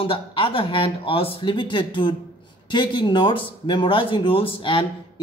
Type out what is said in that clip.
On the other hand, was limited to taking notes, memorizing rules and